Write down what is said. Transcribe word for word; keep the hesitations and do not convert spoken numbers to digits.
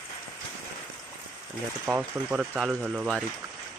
आणि आता पाऊस पण परत चालू झालो बारीक.